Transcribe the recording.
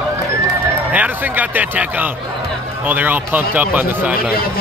Addison got that tackle. Oh, they're all pumped up on the sideline.